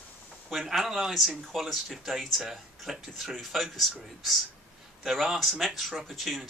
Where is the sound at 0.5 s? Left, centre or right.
Centre.